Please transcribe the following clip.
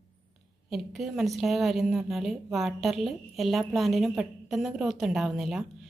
എനിക്ക് മനസ്സിലായ കാര്യം എന്ന് പറഞ്ഞാൽ വാട്ടറിൽ എല്ലാ പ്ലാന്റിനും പെട്ടെന്ന് ഗ്രോത്ത് ഉണ്ടാവുന്നില്ല.